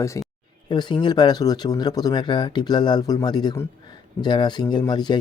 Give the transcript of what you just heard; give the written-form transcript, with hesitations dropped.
এবার সিঙ্গেল পায়রা শুরু হচ্ছে বন্ধুরা। প্রথমে একটা টিপলা লাল ফুল মাদি দেখুন, যারা সিঙ্গেল মাদি চাই।